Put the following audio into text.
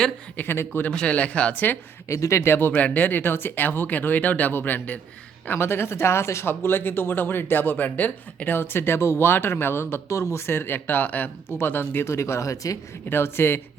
এখানে কোরিয়ান ভাষায় লেখা আছে। এই দুটাই ড্যাবো ব্র্যান্ডের। এটা হচ্ছে অ্যাভোক্যাডো, এটাও ড্যাবো ব্র্যান্ডের। আমাদের কাছে যা আছে সবগুলো কিন্তু মোটামুটি ড্যাবো ব্র্যান্ডের। এটা হচ্ছে ড্যাবো ওয়াটারমেলন বা তরমুজের একটা উপাদান দিয়ে তৈরি করা হয়েছে। এটা হচ্ছে।